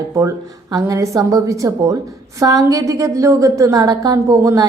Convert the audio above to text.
ഇപ്പോൾ അങ്ങനെ സംഭവിച്ചപ്പോൾ സാങ്കേതിക ലോകത്ത് നടക്കാൻ പോകുന്ന